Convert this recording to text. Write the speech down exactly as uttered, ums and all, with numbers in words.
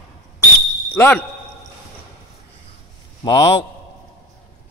Lên. Một.